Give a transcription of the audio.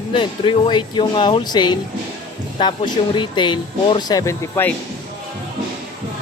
308 yung wholesale, tapos yung retail 475.